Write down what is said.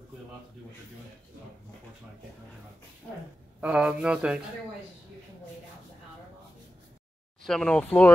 Allowed to do what they're doing, so unfortunately I can't do anything about it. No thanks. Otherwise, you can wait out in the outer lobby. Seminole, Florida.